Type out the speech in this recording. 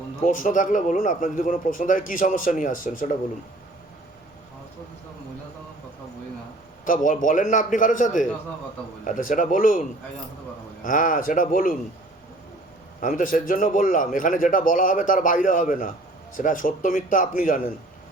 প্রশ্ন থাকলে বলুন, আপনার যদি কোনো প্রশ্ন থাকে, কী সমস্যা নিয়ে আসছেন সেটা বলুন। সমস্ত সব মহিলার সঙ্গে কথা বলি না। তা বলেন না আপনি কারোর সাথে? একজনের সঙ্গে কথা বলি। আচ্ছা, সেটা বলুন। একজনের সাথে কথা বলি। হ্যাঁ, সেটা বলুন। আমি তো সেজন্য বললাম, এখানে যেটা বলা হবে তার বাইরে হবে না, সেটা সত্য মিথ্যা আপনি জানেন।